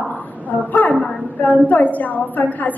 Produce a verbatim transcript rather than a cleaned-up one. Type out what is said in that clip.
呃快门跟对焦分开。